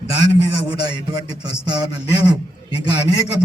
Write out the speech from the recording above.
దాని మీద కూడా ఎటువంటి ప్రస్తావన లేదు. ఇంకా అనేక.